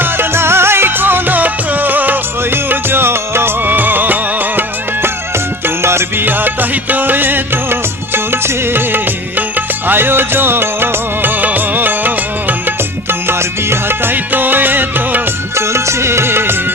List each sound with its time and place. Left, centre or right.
0.0 s music: right
5.6 s music: right
6.2 s music of bollywood: right
9.6 s music: right
15.5 s music: right